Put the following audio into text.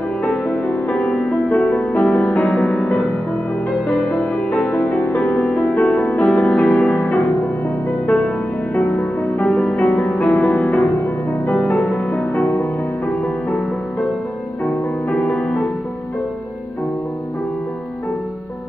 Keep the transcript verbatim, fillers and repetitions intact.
(no speech)